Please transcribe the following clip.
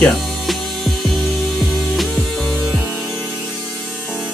Ekan.